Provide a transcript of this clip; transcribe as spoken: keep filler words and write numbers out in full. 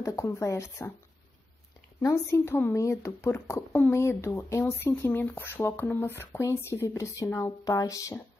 Da conversa. Não sintam medo, porque o medo é um sentimento que vos coloca numa frequência vibracional baixa.